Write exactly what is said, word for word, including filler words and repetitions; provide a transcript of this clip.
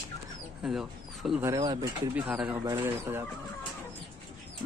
देखो फुल भरे हुआ है पेट, फिर भी खा रहा है। देखो बैठ गए, देखो जाकर।